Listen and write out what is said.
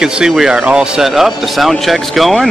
Can see we are all set up. The sound check's going.